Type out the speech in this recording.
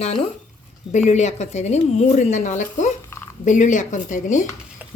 ನಾನು ಬೆಳ್ಳುಳ್ಳಿ ಹಾಕ್ಕೊತಾ ಇದ್ದೀನಿ. 3ರಿಂದ 4 ಬೆಳ್ಳುಳ್ಳಿ ಹಾಕ್ಕೊತಾ ಇದ್ದೀನಿ.